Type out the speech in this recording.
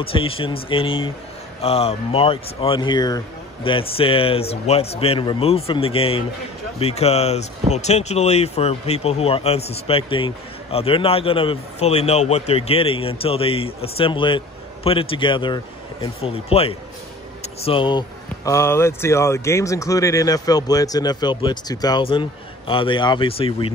Annotations, any marks on here that says what's been removed from the game, because potentially for people who are unsuspecting, they're not going to fully know what they're getting until they assemble it, put it together, and fully play. So let's see, all the games included: NFL Blitz, NFL Blitz 2000. They obviously